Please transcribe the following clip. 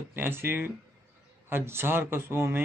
83,000 कस्बों में।